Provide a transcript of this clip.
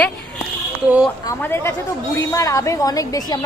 তো আমাদের কাছে তো বুড়িমার আবেগ অনেক বেশি, আমরা।